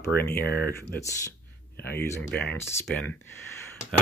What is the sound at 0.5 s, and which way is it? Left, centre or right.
Speech, left.